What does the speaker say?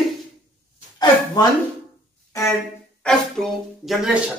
F1 and F2 generation.